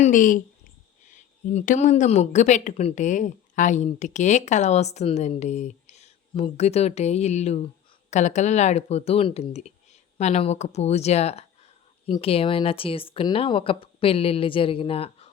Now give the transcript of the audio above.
అండి. ఇంటి ముందు ముగ్గు పెట్టుకుంటే ఆ ఇంటికే కళ వస్తుందండి. ముగ్గుతోటే ఇల్లు కళకళలాడిపోతూ ఉంటుంది. మనం ఒక పూజ ఇంకేమైనా చేసుకున్నా, ఒక పెళ్ళిళ్ళు జరిగినా.